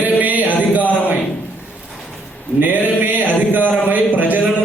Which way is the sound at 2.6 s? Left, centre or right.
Right.